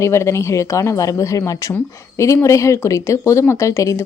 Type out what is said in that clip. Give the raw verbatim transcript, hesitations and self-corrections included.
பரிவர்த்தனைகளுக்கான வரம்புகள் மற்றும் விதிமுறைகள் குறித்து பொதுமக்கள் தெரிந்து.